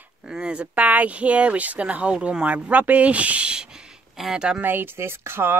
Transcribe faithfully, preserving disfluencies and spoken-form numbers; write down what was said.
And there's a bag here which is gonna hold all my rubbish. And I made this card.